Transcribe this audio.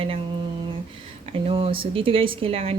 Ng ano. So dito guys, kailangan